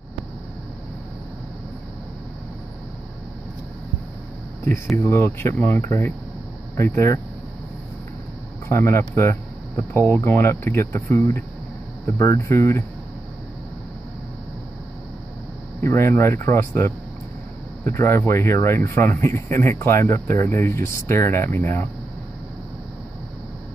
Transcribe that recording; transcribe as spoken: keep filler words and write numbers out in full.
Do you see the little chipmunk right, right there? Climbing up the, the pole, going up to get the food, the bird food. He ran right across the, the driveway here right in front of me, and it climbed up there, and he's just staring at me now.